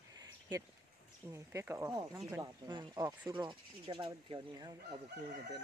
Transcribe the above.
เห็ดนี่เพียก็ออกนำเพิ่น ออกสู่รอบ แต่ว่าเที่ยวนี้เฮาเอาบักหุ่งให้เพิ่น